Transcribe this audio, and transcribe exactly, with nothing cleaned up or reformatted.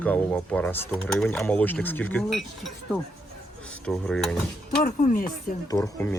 Кавова пара сто гривень. А молочник скільки? Молочник сто. сто гривень. Торг уместен. Торг.